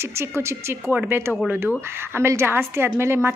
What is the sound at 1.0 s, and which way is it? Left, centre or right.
A woman's voice, right.